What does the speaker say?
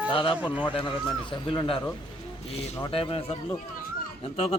దాదాపు 180 మంది సభ్యులు ఉన్నారు. ఈ 180 సభ్యులు ఎంతో.